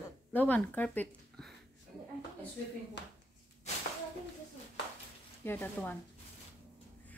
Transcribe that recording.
The one, carpet. A sweeping. I think this one. Yeah, that one.